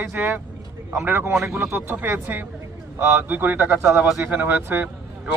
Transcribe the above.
যে আমরা এরকম অনেকগুলো তথ্য পেয়েছি, 2 কোটি টাকার চাঁদাবাজি এখানে হয়েছে। এবং